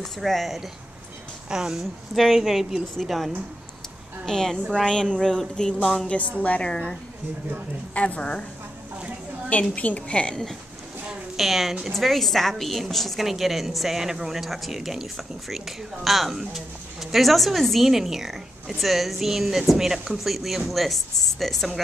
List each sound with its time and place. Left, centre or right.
0.0 s a woman's voice: centre
1.5 s speech: centre
1.8 s a woman's voice: centre
3.0 s a woman's voice: centre
4.3 s speech: centre
6.0 s a woman's voice: left
6.6 s speech: centre
7.9 s a woman's voice: left
9.5 s a woman's voice: left
11.3 s a woman's voice: centre